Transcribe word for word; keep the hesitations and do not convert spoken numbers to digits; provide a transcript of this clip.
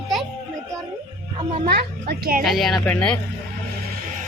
അമ്മമ്മ ഒക്കെയാണ്. കല്യാണ പെണ്ണ്.